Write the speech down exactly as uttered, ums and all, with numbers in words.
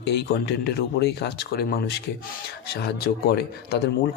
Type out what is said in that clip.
এই কন্টেন্টের উপরেই কাজ করে মানুষকে সাহায্য করে। তাদের মূল।